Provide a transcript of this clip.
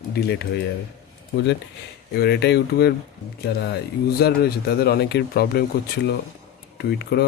Delete হয়ে যাবে, বুঝলেন? এবার এটা ইউটিউবের যারা ইউজার রয়েছে তাদের অনেকের প্রবলেম করছিল, টুইট করেও।